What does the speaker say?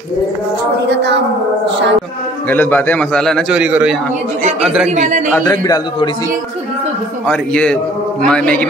चोरी का काम। गलत बात है, मसाला ना चोरी करो यहाँ। अदरक भी डाल दो थोड़ी सी। और ये मैगी।